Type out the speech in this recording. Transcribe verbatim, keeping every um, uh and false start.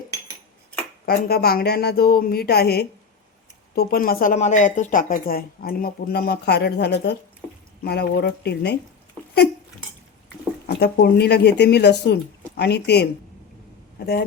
कारण का बांगड्यांना जो मीठ आहे तो पण मसाला मला यातच टाकायचा आहे आणि मग पूर्ण मग खारट झालं तर मला ओरडतील नाही. आता फोडणीला घेते मी लसूण आणि तेल. आता ह्या.